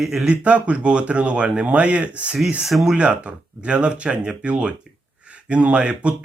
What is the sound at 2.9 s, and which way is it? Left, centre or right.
A man's voice, right.